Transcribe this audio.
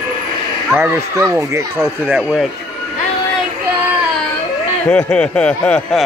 Harvest still won't get close to that witch. I want to go.